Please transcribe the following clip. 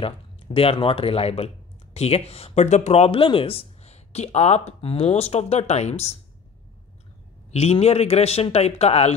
They are not reliable, ठीक है। But the problem is कि आप most of the times linear regression type का।